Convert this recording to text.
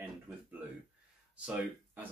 End with blue. So as